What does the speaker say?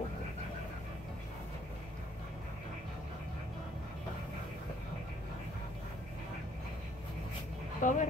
Todo.